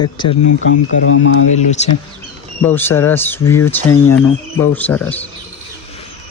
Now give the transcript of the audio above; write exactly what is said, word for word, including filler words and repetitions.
નું કામ કરવામાં આવેલું છે. બહુ સરસ વ્યૂ છે અહીંયાનું, બહુ સરસ.